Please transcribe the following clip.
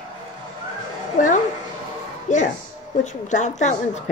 Well, yeah, which that one's